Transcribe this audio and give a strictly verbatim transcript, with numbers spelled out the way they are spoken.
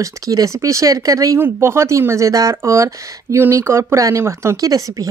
की recipe share कर रही हूँ। बहुत ही मज़ेदार और यूनिक और पुराने वक्तों की रेसिपी है।